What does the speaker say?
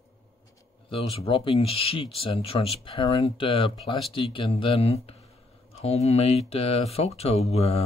Those rubbing sheets and transparent plastic, and then homemade photo.